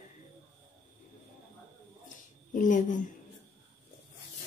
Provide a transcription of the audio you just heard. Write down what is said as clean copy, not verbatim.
11.